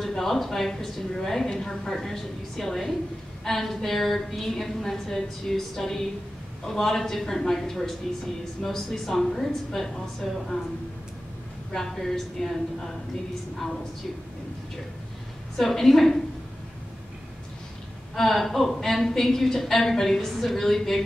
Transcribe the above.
Developed by Kristen Ruegg and her partners at UCLA, and they're being implemented to study a lot of different migratory species, mostly songbirds, but also raptors and maybe some owls too in the future. So anyway, oh, and thank you to everybody. This is a really big